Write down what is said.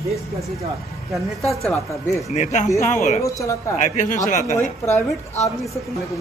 देश कैसे चला? क्या नेता चलाता है देश? नेता हम कहाँ बोला? चलाता है। IPS में चलाता है। वही प्राइवेट आदमी से।